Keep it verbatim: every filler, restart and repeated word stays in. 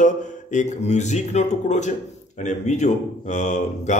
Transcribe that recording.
એક મ્યુઝિકનો ટુકડો છે અને બીજો.